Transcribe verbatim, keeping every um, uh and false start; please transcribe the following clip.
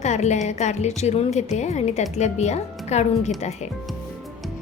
कारल्या कारली चिरून घेते आणि त्यातल्या बिया काढून घेत आहे.